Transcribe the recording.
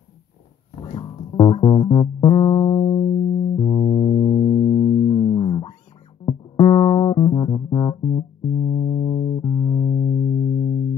(no speech)